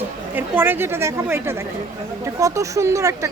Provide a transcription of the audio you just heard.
এরপরে যেটা দেখাবো এটা দেখেন, এটা কত সুন্দর একটা।